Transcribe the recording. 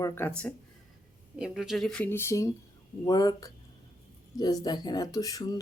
Work আছে, embroidery finishing work. Just দেখেন এত সুন্দর।